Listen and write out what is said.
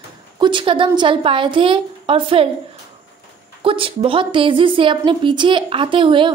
कुछ कदम चल पाए थे और फिर कुछ बहुत तेजी से अपने पीछे आते हुए।